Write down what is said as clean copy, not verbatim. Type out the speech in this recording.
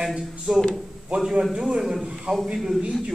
And so what you are doing and how people read you.